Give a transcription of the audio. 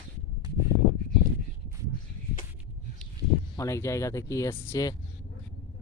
অনেক জায়গা থেকেই এসছে।